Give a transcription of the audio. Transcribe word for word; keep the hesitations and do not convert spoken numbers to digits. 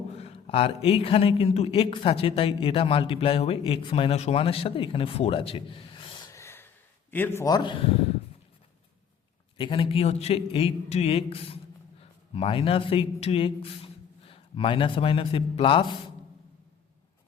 আর এইখানে কিন্তু এক্স আছে, তাই এটা মাল্টিপ্লাই হবে এক্স মাইনাস ওয়ানের সাথে, এখানে ফোর আছে। এরপর এখানে কি হচ্ছে? Eighty x minus eighty x, মাইনাসে মাইনাসে প্লাস।